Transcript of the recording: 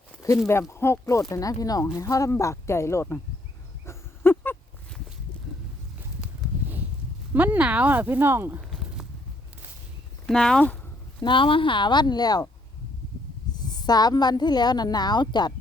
ขึ้นแบบฮกโลดนะพี่น้อง ให้เฮาลำบากใจโลดนะ มันหนาวอ่ะพี่น้อง หนาว หนาวมา 5 วันแล้ว 3 วันที่แล้วน่ะหนาวจัด